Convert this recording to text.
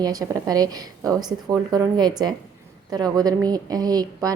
अशा प्रकारे व्यवस्थित फोल्ड करून घ्यायचं आहे. तर अगोदर मी हे एक पान.